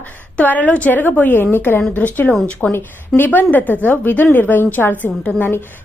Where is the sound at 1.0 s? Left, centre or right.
Left.